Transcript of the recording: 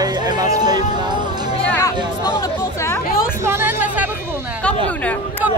MACV vandaag. Ja, spannende pot hè? Heel spannend, maar ze hebben gewonnen. Kampioenen.